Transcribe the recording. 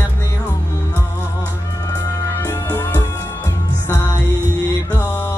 ในห้องนอน ใส่กลอ